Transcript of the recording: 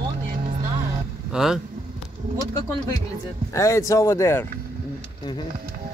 Я не знаю. А? Вот как он выглядит. It's over there.